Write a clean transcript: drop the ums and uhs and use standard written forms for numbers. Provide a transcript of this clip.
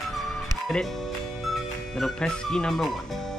Get it? Little pesky number one.